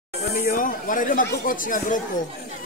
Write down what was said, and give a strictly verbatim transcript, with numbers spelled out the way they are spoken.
Romeo, wala na magko-coach nga grupo.